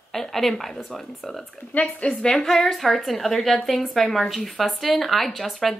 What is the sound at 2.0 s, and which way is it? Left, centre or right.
A woman's voice, centre.